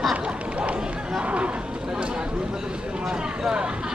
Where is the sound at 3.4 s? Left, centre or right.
Right.